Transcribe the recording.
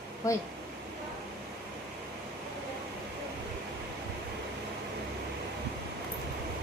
होय.